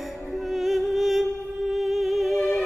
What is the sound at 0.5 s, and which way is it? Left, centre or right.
Music, centre.